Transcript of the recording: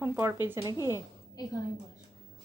এখন পর পেয়েছে নাকি? এখানেই পড়াশোনা।